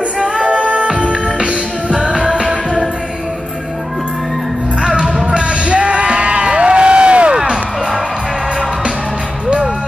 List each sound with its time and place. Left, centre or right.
0.2 s music: right
2.4 s music: centre
5.3 s a sound: right